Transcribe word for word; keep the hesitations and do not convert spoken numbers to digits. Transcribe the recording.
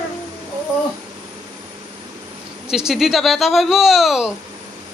সৃষ্টি দিদা ব্যথা পাইব।